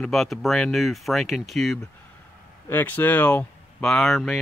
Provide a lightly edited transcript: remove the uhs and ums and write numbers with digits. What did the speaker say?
About the brand new Frankencube XL by Iron Man.